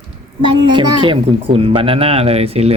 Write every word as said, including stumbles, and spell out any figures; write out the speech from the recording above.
Banana เข้มๆขุ่นๆ banana เลยสีเหลือง.